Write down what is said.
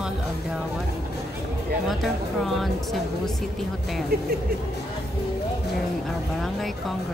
Of the Waterfront Cebu City Hotel during our Barangay Congress.